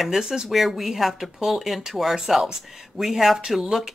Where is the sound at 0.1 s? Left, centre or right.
Centre.